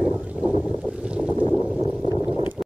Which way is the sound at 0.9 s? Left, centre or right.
Right.